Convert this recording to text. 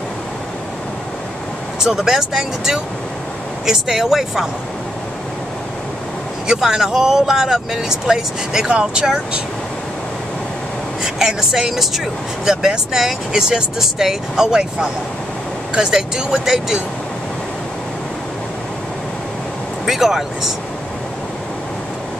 So the best thing to do is stay away from them. You'll find a whole lot of them in these places they call church. And the same is true. The best thing is just to stay away from them. Because they do what they do regardless.